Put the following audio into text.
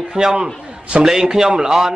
ខ្ញុំសំឡេងខ្ញុំល្អ។